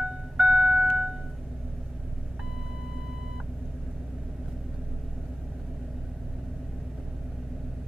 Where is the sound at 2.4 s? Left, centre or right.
Centre.